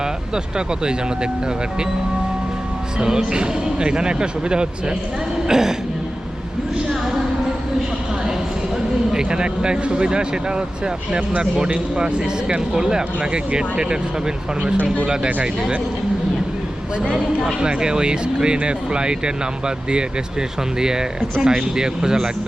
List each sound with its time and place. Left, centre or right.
0.5 s speech: right
3.0 s speech: centre
9.1 s speech: right
15.0 s speech: centre
17.0 s speech: right